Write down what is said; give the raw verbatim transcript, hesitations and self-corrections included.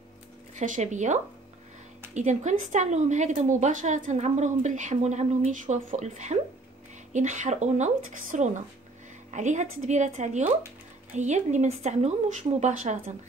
خشبيه. إذا كان نستعملوهم هكذا مباشرة، نعمروهم باللحم ونعملوهم ينشوا فوق الفحم، ينحرقونا ويتكسرونا. عليها التدبيره تاع اليوم هي بلي ما نستعملوهمش مباشرة.